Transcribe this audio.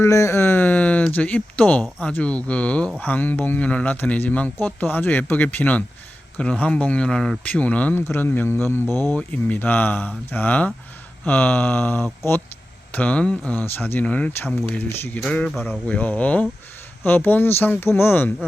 원래 저 잎도 아주 그 황복륜을 나타내지만 꽃도 아주 예쁘게 피는 그런 황복륜을 피우는 그런 명금보입니다. 자, 꽃은 사진을 참고해 주시기를 바라고요. 본 상품은